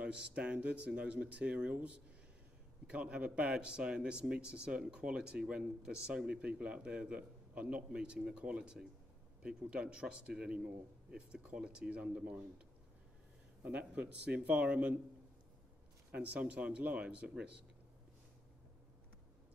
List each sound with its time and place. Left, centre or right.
0.0 s speech: centre
16.1 s speech: right